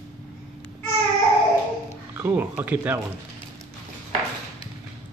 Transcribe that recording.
Cool, I'll keep that one.